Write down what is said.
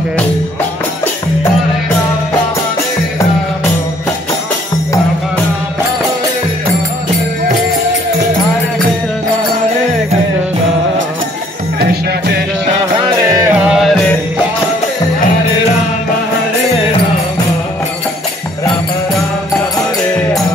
Hare Krishna, Hare Krishna, Krishna Krishna, Hare Hare, Hare Rama, Hare Rama, Rama Rama, Hare.